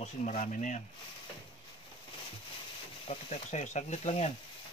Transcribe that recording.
Marami na yan. Pakita ko sa'yo, saglit lang yan.